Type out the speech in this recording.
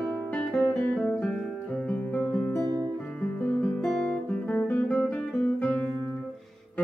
(no speech)